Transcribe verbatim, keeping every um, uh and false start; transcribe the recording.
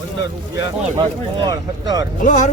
પંદર રૂપિયા, સોળ, સત્તર.